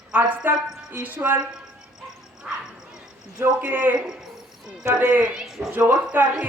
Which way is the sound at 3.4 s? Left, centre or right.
Right.